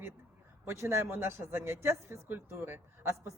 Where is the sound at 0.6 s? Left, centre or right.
Right.